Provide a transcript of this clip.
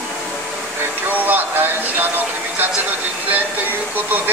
今日は台車の組み立ての実演ということで。